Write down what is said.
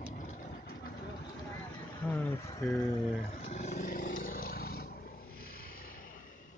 Oke.